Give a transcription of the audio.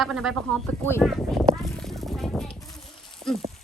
อันนั้นใบผักหอมไปกุ้ย